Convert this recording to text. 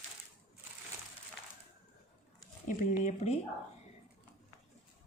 இப்போ இது எப்படி?